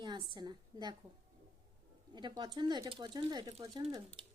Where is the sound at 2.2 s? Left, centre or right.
Centre.